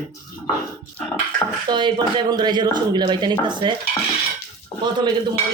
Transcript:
তো এই পর্যায়ে বন্ধুরা এই যে রসুনগুলো বাইটা নিতেছে। প্রথমে কিন্তু।